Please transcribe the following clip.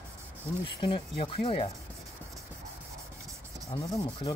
Bunun üstünü yakıyor ya. Anladın mı? Klor.